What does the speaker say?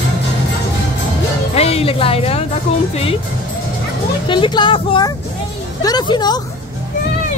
Hele kleine, daar komt hij. Zijn jullie er klaar voor? Nee. Durf je nog? Nee.